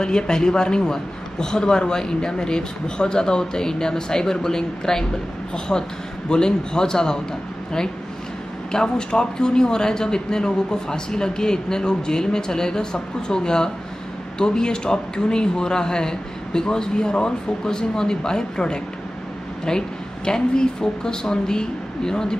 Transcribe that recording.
ये पहली बार नहीं हुआ, बहुत बार हुआ है। इंडिया में रेप्स बहुत ज़्यादा होते हैं, इंडिया में cyber bullying, crime bullying, बहुत बुलिंग बहुत ज़्यादा होता है, राइट। क्या वो स्टॉप क्यों नहीं हो रहा है जब इतने लोगों को फांसी लगी है, इतने लोग जेल में चले गए, सब कुछ हो गया, तो भी ये स्टॉप क्यों नहीं हो रहा है? Because we are all focusing on the by product, right? Can we focus on the you know the